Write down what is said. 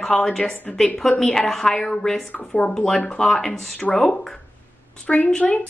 Gynecologist that they put me at a higher risk for blood clot and stroke, strangely.